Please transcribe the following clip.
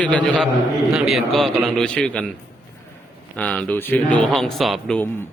ชื่อกันอยู่ครับ นักเรียนก็กำลังดูชื่อกัน ดูชื่อดูห้องสอบดู